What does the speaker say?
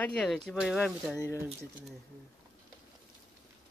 マリアが一番弱いみたいな、いろいろ見ててね。うん。